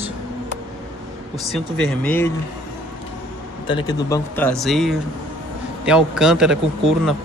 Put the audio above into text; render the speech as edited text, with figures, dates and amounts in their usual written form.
O cinto vermelho. Detalhe aqui do banco traseiro. Tem alcântara com couro na